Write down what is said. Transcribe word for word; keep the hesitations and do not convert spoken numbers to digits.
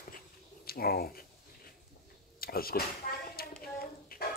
Oh, that's good.